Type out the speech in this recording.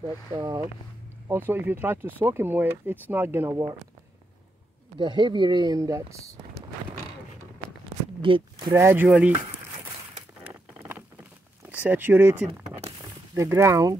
But also, if you try to soak them wet, it's not gonna work. The heavy rain that's get gradually saturated the ground.